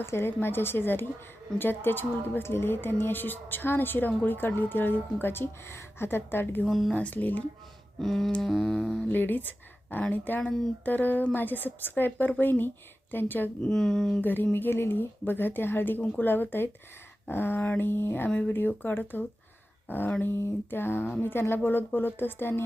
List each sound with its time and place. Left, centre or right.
0.0 s a woman's voice: left
6.7 s speech: centre
6.9 s a woman's voice: left
8.0 s speech: centre
8.4 s music: centre
9.0 s a woman's voice: left
13.6 s music: centre
14.2 s a woman's voice: left